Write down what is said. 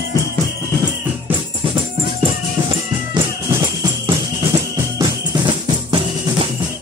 (no speech)